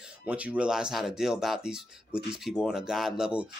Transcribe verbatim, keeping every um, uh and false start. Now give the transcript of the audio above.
Once you realize how to deal about these with these people on a God level,